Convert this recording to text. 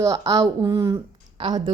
ಅದು.